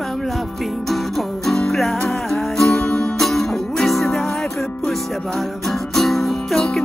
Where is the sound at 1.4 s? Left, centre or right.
Centre.